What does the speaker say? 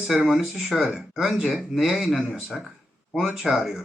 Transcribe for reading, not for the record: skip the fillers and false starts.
Seremonisi şöyle. Önce neye inanıyorsak onu çağırıyoruz.